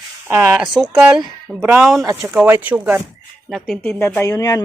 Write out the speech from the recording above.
Asukal, brown, at saka white sugar. Nagtitinda tayo niyan.